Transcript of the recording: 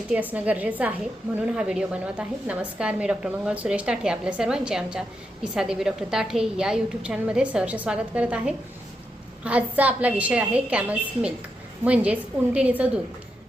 माहिती असणं गरजेचं आहे, म्हणून हा व्हिडिओ बनवत आहे. नमस्कार, मी डॉक्टर मंगल सुरेश ताठे आपल्या सर्वांचे आमच्या पिसादेवी डॉक्टर ताठे या यूट्यूब चॅनलमध्ये सहर्ष स्वागत करत आहे. आजचा आपला विषय आहे कॅमल्स मिल्क, म्हणजेच उंटिणीचं दूध.